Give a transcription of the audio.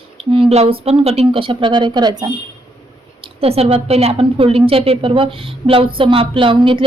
Blouse पण cutting कशा प्रकारे करायचा. तर सर्वात पहिले आपण फोल्डिंगच्या पेपरवर ब्लाऊजचं माप लावून घेतले.